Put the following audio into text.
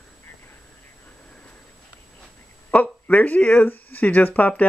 Oh, there she is. She just popped out.